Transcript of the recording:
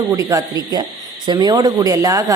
കൂടി കാത്തിരിക്കുക, ക്ഷമയോടുകൂടി എല്ലാ.